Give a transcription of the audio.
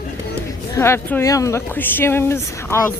Ertuğ yanında kuş yemimiz az.